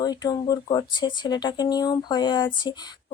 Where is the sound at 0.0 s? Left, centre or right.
Centre.